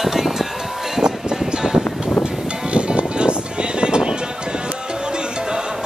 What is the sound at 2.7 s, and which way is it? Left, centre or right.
Music, right.